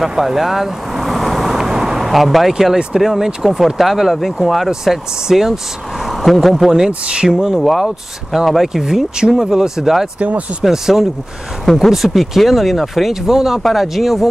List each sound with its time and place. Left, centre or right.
0.0 s vehicle: centre
2.5 s speech: centre
7.6 s speech: centre
10.1 s speech: right
10.6 s speech: centre
11.6 s speech: centre
11.9 s speech: centre